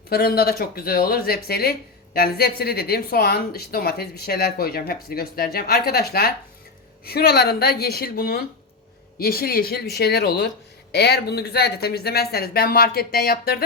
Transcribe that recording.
Fırında da çok güzel olur zepseli. Yani zepseli dediğim soğan, işte domates bir şeyler koyacağım. Hepsini göstereceğim. Arkadaşlar şuralarında yeşil bunun yeşil yeşil bir şeyler olur. Eğer bunu güzelce temizlemezseniz, ben marketten yaptırdım.